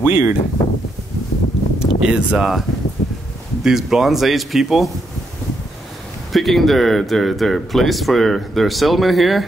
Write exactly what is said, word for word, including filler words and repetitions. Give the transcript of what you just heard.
Weird is uh, these Bronze Age people picking their, their, their place for their settlement here.